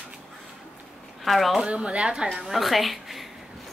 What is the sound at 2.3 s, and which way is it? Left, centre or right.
Speech, centre.